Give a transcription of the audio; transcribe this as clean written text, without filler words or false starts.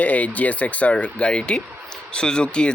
এই GSX-R গাড়িটি, Suzuki.